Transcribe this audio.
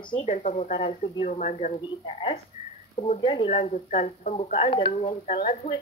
Dan pemutaran video magang di ITS, kemudian dilanjutkan pembukaan dan menyanyikan lagu.